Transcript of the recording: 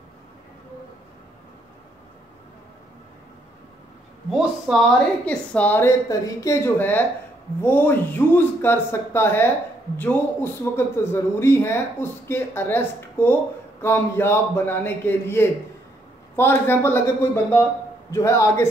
वो सारे के सारे तरीके जो है वो यूज़ कर सकता है जो उस वक्त ज़रूरी हैं उसके अरेस्ट को कामयाब बनाने के लिए। फॉर एग्जांपल, अगर कोई बंदा जो है आगे।